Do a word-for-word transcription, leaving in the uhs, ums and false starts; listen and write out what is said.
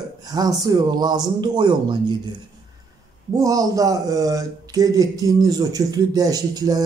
Hansı yola lazımdır, o yolla gedir. Bu halda e, qeyd etdiyiniz o köklü dəyişikliklərə